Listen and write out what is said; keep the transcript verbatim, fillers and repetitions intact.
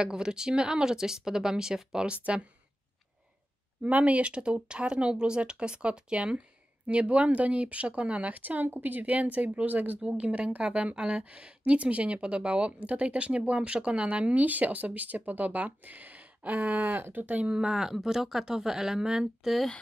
Jak wrócimy, a może coś spodoba mi się w Polsce. Mamy jeszcze tą czarną bluzeczkę z kotkiem. Nie byłam do niej przekonana. Chciałam kupić więcej bluzek z długim rękawem, ale nic mi się nie podobało. Do tej też nie byłam przekonana. Mi się osobiście podoba. E, tutaj ma brokatowe elementy.